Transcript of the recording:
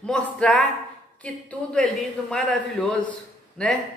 Mostrar que tudo é lindo, maravilhoso, né?